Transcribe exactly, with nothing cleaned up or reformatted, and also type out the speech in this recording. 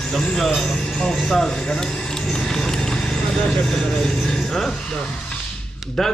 زمونږ ښه استاد دی که نه؟ دا چېرته نه راځي؟ ها؟ دا. دا.